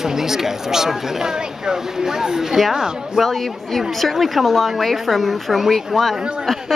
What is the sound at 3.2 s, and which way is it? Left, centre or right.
A woman's voice, centre.